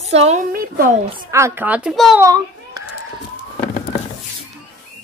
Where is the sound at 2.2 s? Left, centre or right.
Centre.